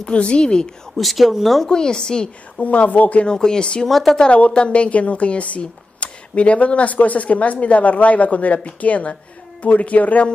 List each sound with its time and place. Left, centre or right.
0.0 s a woman's voice: left
0.9 s speech: centre
1.7 s a woman's voice: centre
2.6 s speech: left
3.3 s a woman's voice: centre
3.8 s speech: centre
4.3 s speech: left